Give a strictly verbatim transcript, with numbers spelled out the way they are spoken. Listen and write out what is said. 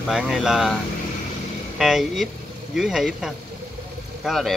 Bạn này là hai ích, dưới hai ích ha, khá là đẹp.